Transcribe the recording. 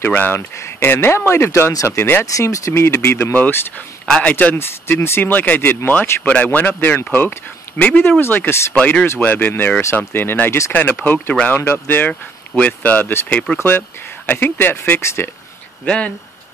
Around, and that might have done something. That seems to me to be the most, I didn't seem like I did much, but I went up there and poked. Maybe there was like a spider's web in there or something, and I just kind of poked around up there with this paper clip. I think that fixed it. Then